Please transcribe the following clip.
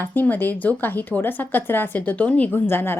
नाचणीमध्ये जो काही थोडासा कचरा असेल तर तो निघून जाणार.